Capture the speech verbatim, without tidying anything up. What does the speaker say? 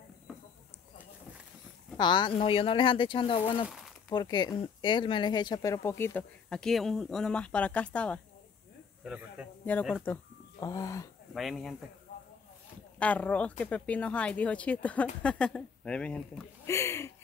Ah, no, yo no les ando echando abono porque él me les echa, pero poquito. Aquí un, uno más para acá estaba. Ya lo corté. Ya lo cortó. Oh. Vaya, mi gente. Arroz, qué pepinos hay, dijo Chito. Vaya, mi gente.